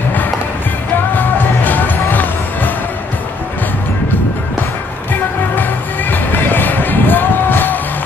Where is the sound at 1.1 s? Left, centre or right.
Left.